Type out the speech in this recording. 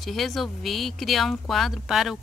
Resolvi criar um quadro para o